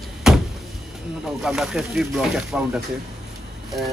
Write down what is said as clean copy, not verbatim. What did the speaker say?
আমরা খেসরি block 1 pound আছে।